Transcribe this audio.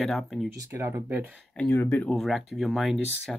Get up and you just get out of bed and you're a bit overactive, your mind is